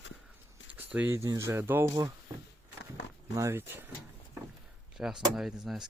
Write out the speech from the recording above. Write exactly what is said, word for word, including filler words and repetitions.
Стоїть він вже довго. Навіть, чесно, навіть не знаю.